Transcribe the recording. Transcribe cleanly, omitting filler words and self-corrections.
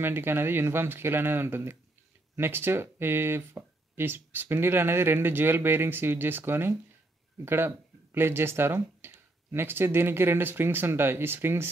అనేది uniform scale అనేది ఉంటుంది. నెక్స్ట్ ఈ స్పిండిల్ అనేది రెండు jewel bearings use చేసుకొని ఇక్కడ ప్లేస్ చేస్తారు. నెక్స్ట్ దీనికి రెండు స్ప్రింగ్స్ ఉంటాయి. ఈ స్ప్రింగ్స్.